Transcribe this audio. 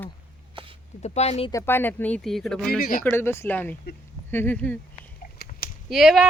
तिथं पाणी, त्या पाण्यात नाही इथे इकडं, म्हणून इकडंच बसलो आम्ही. ये बा.